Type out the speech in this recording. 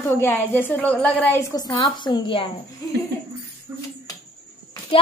हो गया है, जैसे लग रहा है इसको सांप सूंघ गया है। क्या?